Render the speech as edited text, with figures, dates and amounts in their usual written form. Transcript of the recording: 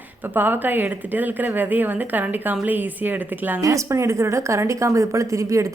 இப்போ பாவக்காயை எடுத்துகிட்டு அதில் இருக்கிற விதையை வந்து கரண்டி காம்பில் ஈஸியாக எடுத்துக்கலாங்க. யூஸ் பண்ணி எடுக்கிறோட கரண்டி காம்பு இது போல் திருப்பி எடுத்து.